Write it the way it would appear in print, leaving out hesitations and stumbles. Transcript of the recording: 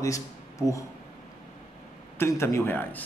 desse por 30 mil reais.